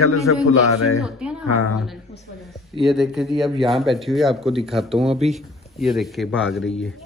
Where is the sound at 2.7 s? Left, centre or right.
Centre.